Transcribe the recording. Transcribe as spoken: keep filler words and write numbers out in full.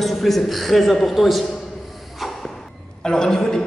Souffler, c'est très important ici. Alors au niveau des